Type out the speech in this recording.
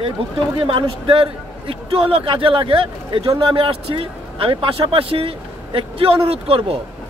এই ভুক্তভোগী মানুষদের একটু হলেও কাজে লাগে, এজন্য আমি আসছি। আমি পাশাপাশি একটি অনুরোধ করব।